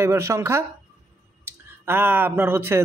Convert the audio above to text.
সংখ্যা আপনার হচ্ছে।